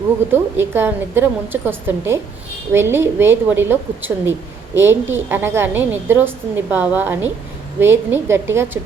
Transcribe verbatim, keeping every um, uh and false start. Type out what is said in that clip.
ఊగుతూ ఇక నిద్ర ముంచుకొస్తుంటే వెళ్ళి వేద్ ఒడిలో కూర్చుంది. ఏంటి అనగానే నిద్రొస్తుంది బావా అని వేద్ని గట్టిగా.